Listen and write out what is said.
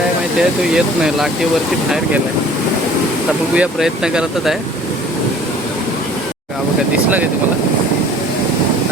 काय माहिती आहे, तो येत नाही, लाटेवरती बाहेर गेलाय. आता बघूया, प्रयत्न करतच आहे. का बघा, दिसला काय तुम्हाला?